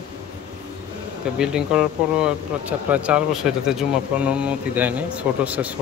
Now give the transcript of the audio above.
তো বিল্ডিং করার পরও প্রায় 4 বছর এটাতে জুমা পড়ানোর অনুমতি দেয়নি। ছোট।